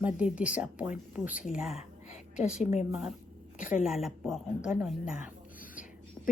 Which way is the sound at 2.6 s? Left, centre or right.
Left.